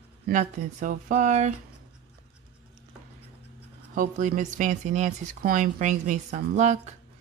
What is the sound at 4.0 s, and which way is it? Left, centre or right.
Speech, right.